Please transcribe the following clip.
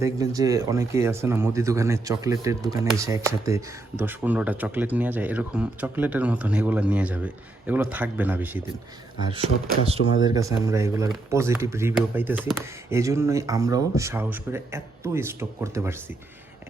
দেখবেন যে অনেকেই আছে না, মুদি দোকানে চকলেটের দোকানে এসে একসাথে 10-15টা চকলেট নিয়ে যায়, এরকম চকলেটের মতন এগুলো নিয়ে যাবে, এগুলো থাকবে না বেশি দিন। আর সব কাস্টমারদের কাছে আমরা এগুলোর পজিটিভ রিভিউ পাইতেছি, এই জন্যই আমরাও সাহস করে এত স্টক করতে পারছি।